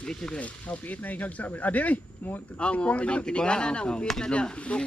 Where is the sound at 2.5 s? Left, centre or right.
Left.